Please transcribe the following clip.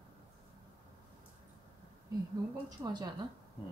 예, 너무 껑충하지 않아?